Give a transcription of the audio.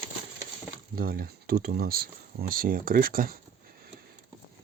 Далі тут у нас ось є кришка.